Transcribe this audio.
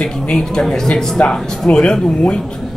Segmento que a Mercedes está explorando muito.